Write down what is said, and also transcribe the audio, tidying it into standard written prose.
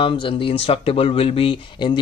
And the Instructable will be in the